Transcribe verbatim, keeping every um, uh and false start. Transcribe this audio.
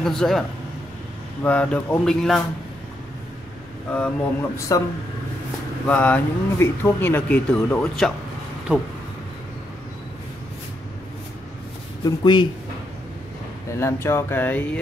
Cân rưỡi bạn ạ. Và được ôm đinh lăng, uh, mồm ngậm sâm và những vị thuốc như là kỳ tử, đỗ trọng, thục, đương quy để làm cho cái.